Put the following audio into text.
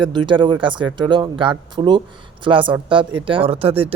দুইটা রোগের কাজ করে। একটা হলো গাট ফ্লু প্লাস, অর্থাৎ এটা।